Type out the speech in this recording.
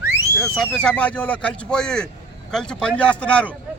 సభ్య సమాజంలో కలిసిపోయి కలిసి పనిచేస్తున్నారు.